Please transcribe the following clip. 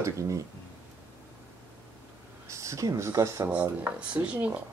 時にすげえ難しさがある。数字に。